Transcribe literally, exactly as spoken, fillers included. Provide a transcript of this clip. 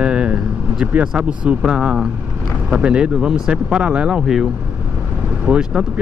É, de Piaçabuçu para Penedo, vamos sempre paralelo ao rio, pois tanto